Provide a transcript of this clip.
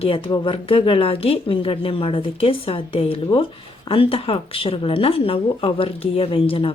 ಅಥವಾ ವರ್ಗಗಳಾಗಿ ವಿಂಗಡಣೆ ಮಾಡೋದಕ್ಕೆ ಸಾಧ್ಯ ಇಲ್ವೋ ಅಂತಹ ಅಕ್ಷರಗಳನ್ನು ನಾವು ಅವರ್ಗೀಯ ವ್ಯಂಜನ.